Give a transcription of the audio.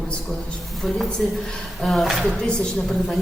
Поліції 100 тисяч на придбання.